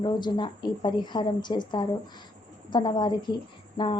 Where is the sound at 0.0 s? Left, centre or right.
Centre.